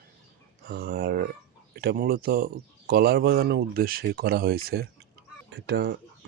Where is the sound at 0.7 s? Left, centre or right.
Right.